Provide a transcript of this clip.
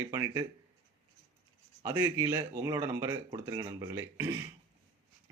Type பண்ணிவிட்டு அதுக்கு கீழே உங்களோட நம்பரை கொடுத்துருங்க நண்பர்களே.